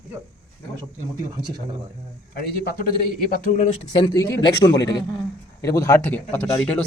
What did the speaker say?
সব মূর্তিগুলো ভাঙছে। আর এই যে পাথরটা যেটা, এই পাথরগুলো হলো কি ব্ল্যাক স্টোন বলে এটাকে। এটা বহুত হার্ড থাকে পাথরটা। আর এটা হলো।